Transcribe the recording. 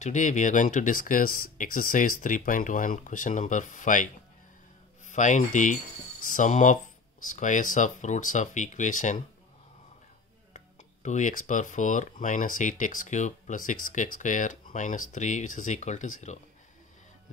Today we are going to discuss exercise 3.1 question number 5. Find the sum of squares of roots of equation 2x power 4 minus 8x cube plus 6x square minus 3 which is equal to 0.